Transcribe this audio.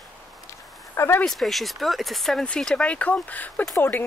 A very spacious boot. It's a 7-seater vehicle with folding